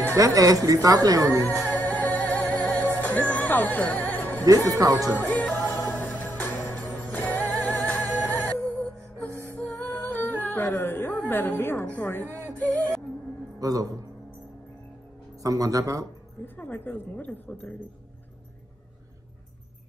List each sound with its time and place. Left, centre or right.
0.1 s a woman's voice: right
1.4 s music: left
4.6 s a woman's voice: right
5.1 s music: centre
13.6 s a man's voice: right
15.4 s a woman's voice: right
16.5 s a woman's voice: left